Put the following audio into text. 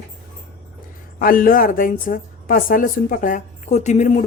आलं अर्धा इंच, 5-6 लसूण पाकळ्या, कोथिंबीर मूठ.